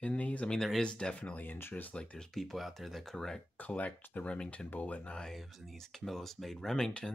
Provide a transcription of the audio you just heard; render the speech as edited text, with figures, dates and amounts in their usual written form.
in these. I mean, there is definitely interest. Like, there's people out there that collect the Remington bullet knives and these Camillus made Remington.